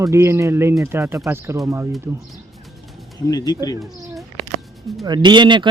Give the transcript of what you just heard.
DNA લઈને ત્યાં તપાસ કરવામાં આવ્યું હતું. એમની દીકરીનું. ડીએનએ.